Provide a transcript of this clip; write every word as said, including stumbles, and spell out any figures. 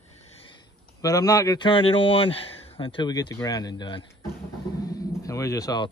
But I'm not gonna turn it on until we get the grounding done. And we're just all